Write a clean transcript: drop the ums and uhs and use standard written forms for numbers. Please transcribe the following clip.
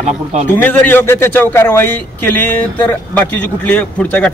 तुम्ही जर योग्य त्याच्यावर कारवाई केली तर बाकीची कुठली पुढच्या.